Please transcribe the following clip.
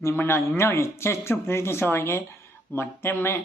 ನಿಮ್ಮನ್ನು ಇನ್ನೂ ಹೆಚ್ಚೆಚ್ಚು ಪ್ರೀತಿಸೋ ಹಾಗೆ ಮತ್ತೊಮ್ಮೆ.